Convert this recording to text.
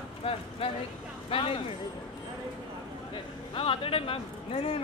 Ma'am एक minute. Ma'am आते time ma'am. नहीं।